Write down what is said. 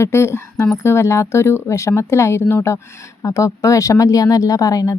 നമുക്ക് വല്ലാത്തൊരു വിഷമത്തിലായിരുന്നു കേട്ടോ. അപ്പോൾ ഇപ്പോൾ വിഷമമില്ല എന്നല്ല പറയണത്.